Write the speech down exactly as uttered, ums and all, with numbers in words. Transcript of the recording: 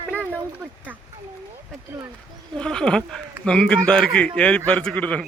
நொங்கு கொடுத்தா பத்து ரூபா. நொங்கு இந்த இருக்கு, ஏறி பறிச்சு கொடுக்குறேன்.